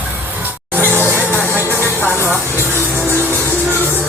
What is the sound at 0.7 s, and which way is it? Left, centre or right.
Music, right.